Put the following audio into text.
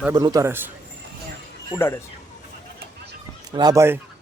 ભાઈબંધ ઉતારે છે, ઉડાડે છે. હા ભાઈ.